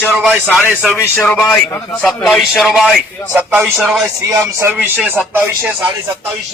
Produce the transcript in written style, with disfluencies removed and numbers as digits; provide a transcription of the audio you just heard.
रुपये, 2650 रुपये, 2700 रुपये, 2700 रुपये, CM 2600, 2700, 2750.